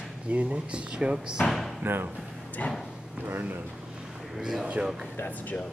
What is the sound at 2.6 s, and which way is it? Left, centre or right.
Speech, left.